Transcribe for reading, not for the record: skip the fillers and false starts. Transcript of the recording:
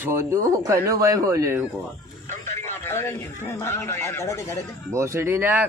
શોધું કનુભાઈ બોલ્યો એમ કહું. ભોસડીના.